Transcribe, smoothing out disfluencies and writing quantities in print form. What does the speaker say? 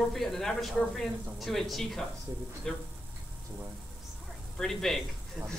An average scorpion to a teacup. They're pretty big.